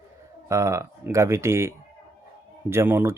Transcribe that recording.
গাভীটি যেমন।